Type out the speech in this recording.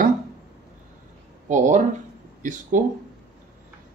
और इसको।